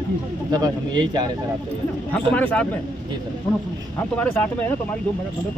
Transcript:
Sir बस हम यही चाह रहे हैं सर आपसे। हम तुम्हारे साथ में। जी सर। हम तुम्हारे साथ में हैं, तुम्हारी जो मदद।